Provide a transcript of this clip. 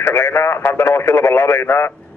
Shaqaynaa, haddana waan si labalaabaynaa.